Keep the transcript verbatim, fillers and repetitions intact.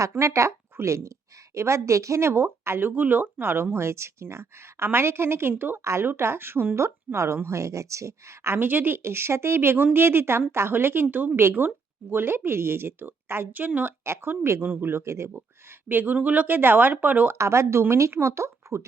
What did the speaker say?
ঢাকনাটা খুলে নিই। এবার দেখে নেব আলুগুলো নরম হয়েছে কিনা। আমার এখানে কিন্তু আলুটা সুন্দর নরম হয়ে গেছে। আমি যদি এর সাথেই বেগুন দিয়ে দিতাম তাহলে কিন্তু বেগুন গলে বেরিয়ে যেত, তার জন্য এখন বেগুনগুলোকে দেব। বেগুনগুলোকে দেওয়ার পরও আবার দু মিনিট মতো ফুটিয়ে।